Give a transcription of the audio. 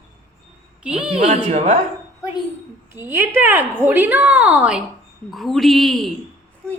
কি কি বানাচ্ছি বাবা? কি এটা? ঘড়ি নয়, ঘুড়ি।